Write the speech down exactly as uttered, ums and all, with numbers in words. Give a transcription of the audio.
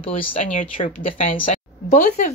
Boost on your troop defense. Both of